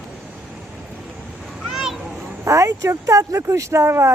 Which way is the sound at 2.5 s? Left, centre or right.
Right.